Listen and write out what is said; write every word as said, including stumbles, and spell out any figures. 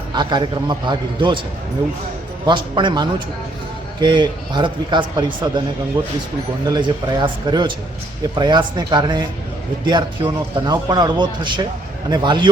આ કાર્યક્રમમાં ભાગ લીધો છે. હું એવું સ્પષ્ટપણે માનું છું કે ભારત વિકાસ પરિષદ અને ગંગોત્રી સ્કૂલ ગોંડલે જે પ્રયાસ કર્યો છે, એ પ્રયાસને કારણે વિદ્યાર્થીઓનો તણાવ પણ હળવો થશે અને વાલીઓ.